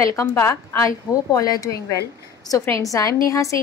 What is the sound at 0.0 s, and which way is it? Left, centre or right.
A woman's voice, left.